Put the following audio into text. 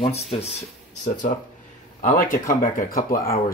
Once this sets up, I like to come back a couple of hours.